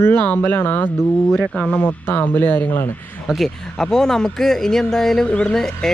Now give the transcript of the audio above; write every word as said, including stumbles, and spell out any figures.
ആമ്പലാണ്, ആ ദൂരെ കാണുന്ന മൊത്തം ആമ്പല് കാര്യങ്ങളാണ്. ഓക്കെ, അപ്പോൾ നമുക്ക് ഇനി എന്തായാലും ഇവിടുന്ന്.